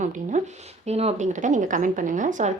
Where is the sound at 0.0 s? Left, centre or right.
Right.